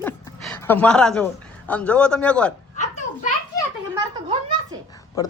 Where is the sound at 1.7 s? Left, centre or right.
Centre.